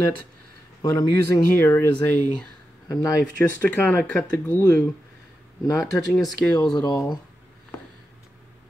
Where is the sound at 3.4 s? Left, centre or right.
Left.